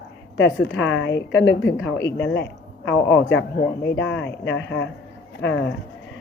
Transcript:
แต่สุดท้ายก็นึกถึงเขาอีกนั่นแหละ เอาออกจากหัวไม่ได้นะคะ